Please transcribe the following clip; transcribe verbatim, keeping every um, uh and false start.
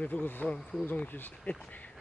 Vogelzongetjes.